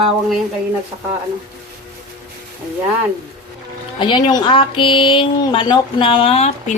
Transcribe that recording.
Bawang na yan kanina saka ano. Ayan. Ayan yung aking manok na.